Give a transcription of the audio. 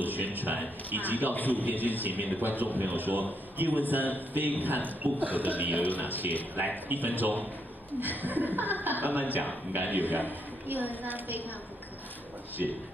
宣传，以及告诉电视前面的观众朋友说，叶问三非看不可的理由有哪些？来，1分钟，慢慢讲，唔敢有的。叶问三非看不可。是。